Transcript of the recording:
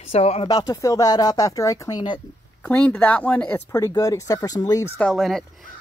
So I'm about to fill that up after I clean it. Cleaned that one. It's pretty good, except for some leaves fell in it.